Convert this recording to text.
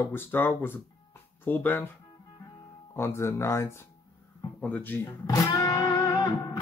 We start with a full bend on the ninth on the G.